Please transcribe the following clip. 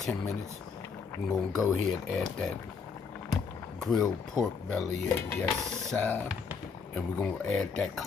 10 minutes. I'm going to go ahead and add that grilled pork belly in. Yes, sir. And we're going to add that.